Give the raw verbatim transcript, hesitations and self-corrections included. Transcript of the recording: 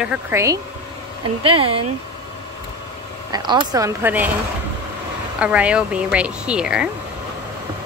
Her crate. And then I also am putting a Ryobi right here.